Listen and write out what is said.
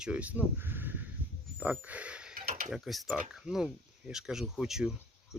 Щось. Ну, так, якось так. Ну, я ж кажу, хочу.